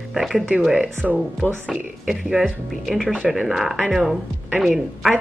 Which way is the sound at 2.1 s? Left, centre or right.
Centre.